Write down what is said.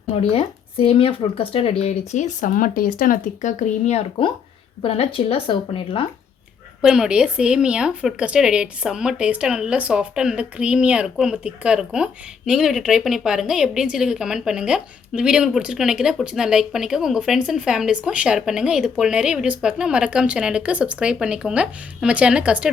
நம்மளுடைய சேமியா fruit custard ready ஆகிடுச்சு. செம்ம டேஸ்ட்டாக, நல்லா திக்காக க்ரீமியாக இருக்கும். இப்போ நல்லா சில்லாக சர்வ் பண்ணிடலாம். இப்போ நம்மளுடைய சேமியா fruit custard ready ஆகிடுச்சு. செம்ம டேஸ்ட்டாக, நல்லா சாஃப்டாக, நல்லா க்ரீமியாக இருக்கும், ரொம்ப திக்காக இருக்கும். நீங்களும் வீட்டில் ட்ரை பண்ணி பாருங்கள். எப்படின்னு சொல்லி கமெண்ட் பண்ணுங்கள். இந்த வீடியோ உங்களுக்கு பிடிச்சிருக்குன்னு நினைக்கிறேன். பிடிச்சிருந்தா லைக் பண்ணிக்கோங்க. உங்கள் ஃப்ரெண்ட்ஸ் அண்ட் ஃபேமிலிஸ்க்கும் ஷேர் பண்ணுங்கள். இது போல் நிறைய வீடியோஸ் பார்க்கணும், மறக்காம சேனலுக்கு சப்ஸ்கிரைப் பண்ணிக்கோங்க. நம்ம சேனலை கஸ்டர்ட்.